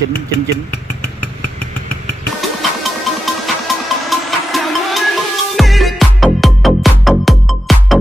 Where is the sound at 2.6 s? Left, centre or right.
Centre.